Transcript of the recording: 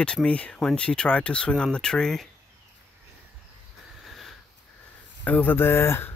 Hit me when she tried to swing on the tree. Over there.